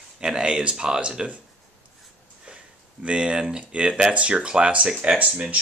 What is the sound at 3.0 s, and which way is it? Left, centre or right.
Speech, right.